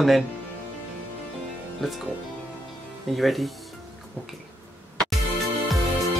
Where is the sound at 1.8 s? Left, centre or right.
Centre.